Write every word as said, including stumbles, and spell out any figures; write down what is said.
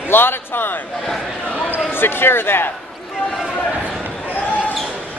A lot of time. Secure that.